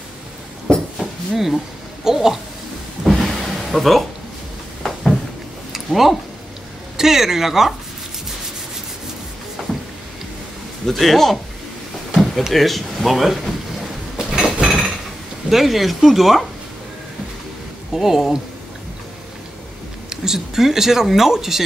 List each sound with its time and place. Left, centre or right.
0.9 s a sound: centre
2.0 s speech: centre
3.0 s a sound: centre
7.0 s speech: centre
10.9 s speech: centre
12.2 s drawer open or close: centre
12.5 s speech: centre
14.1 s a sound: centre
15.5 s speech: centre
17.9 s speech: centre
20.1 s speech: centre